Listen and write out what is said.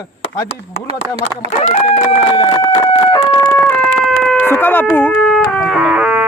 आधी पूर्वाच्या मताधिक्याने निवडून आलेले आहे. सुका बापू.